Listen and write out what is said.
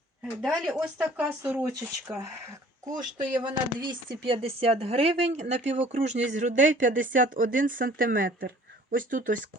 Далі ось така сорочечка. Коштує вона 250 гривень, напівокружність грудей 51 см. Ось тут ось.